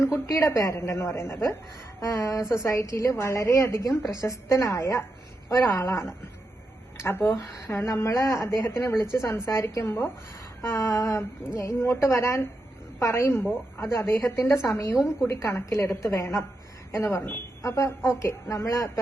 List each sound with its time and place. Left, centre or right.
0.0 s a woman's voice: left
7.3 s a woman's voice: left